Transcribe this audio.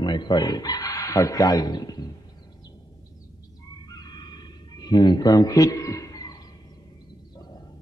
ไม่ค่อยเข้าใจความคิด